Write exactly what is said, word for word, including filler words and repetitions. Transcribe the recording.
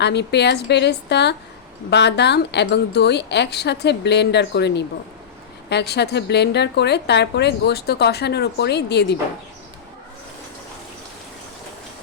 আমি পেঁয়াজ বেরেস্তা, বাদাম এবং দই একসাথে ব্লেন্ডার করে নিব। একসাথে ব্লেন্ডার করে তারপরে গোশত কষানোর উপরেই দিয়ে দিব।